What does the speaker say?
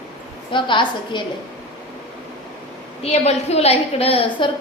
हो का, असं केलंय. टेबल ठेवला इकडं सर.